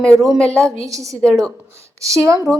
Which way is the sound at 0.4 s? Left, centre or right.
Right.